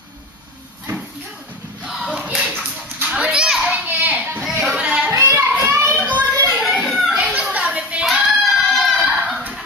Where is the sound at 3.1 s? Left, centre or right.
Centre.